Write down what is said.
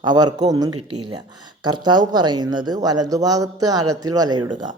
അവർക്കൊന്നും കിട്ടിയില്ല. കർത്താവ് പറയുന്നത് വലതുഭാഗത്ത് ആഴത്തിൽ വലയിടുക.